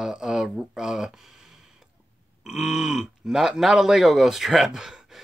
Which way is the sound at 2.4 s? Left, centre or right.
Centre.